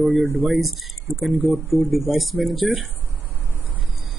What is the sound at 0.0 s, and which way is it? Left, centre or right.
Speech, right.